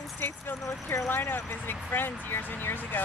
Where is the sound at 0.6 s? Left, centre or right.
Left.